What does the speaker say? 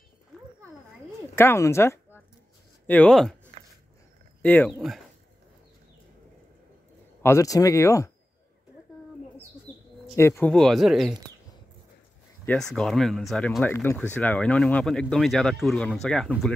कहाँ हुनुहुन्छ? ए हो, ए हजुर छिमेकी हो, ए फुपू हजुर, ए यस घरमै हुनुहुन्छ अरे। मलाई एकदम खुसी लाग्यो होइन भने उहाँ पनि एकदमै ज्यादा टुर गर्नुहुन्छ क्या आफ्नो बुलेट।